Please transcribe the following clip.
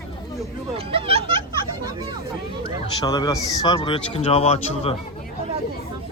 Aşağıda biraz sis var. Buraya çıkınca hava açıldı.